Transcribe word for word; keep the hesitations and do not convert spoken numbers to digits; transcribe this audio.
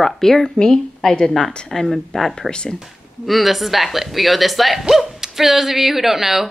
Brought beer. Me? I did not. I'm a bad person. Mm, this is backlit. We go this way. Woo! For those of you who don't know,